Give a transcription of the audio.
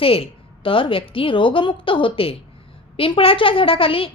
तर व्यक्ती रोगमुक्त होते. पिंपळाच्या झाडाखाली.